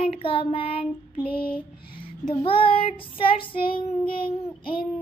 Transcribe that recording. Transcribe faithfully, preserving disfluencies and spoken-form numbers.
Come and play. The birds are singing in.